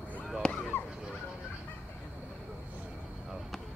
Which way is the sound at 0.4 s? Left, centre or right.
Left.